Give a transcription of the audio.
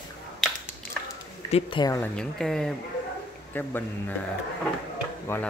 Tiếp theo là những cái bình gọi là.